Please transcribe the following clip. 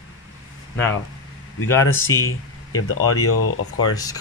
Now, we gotta see if the audio, of course,